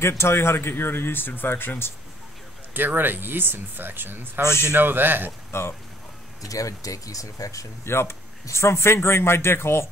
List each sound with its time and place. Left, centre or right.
0.0 s speech: left
2.7 s speech: right
4.5 s a man's voice: left
4.7 s speech: right
5.5 s speech: left
7.8 s a man's voice: left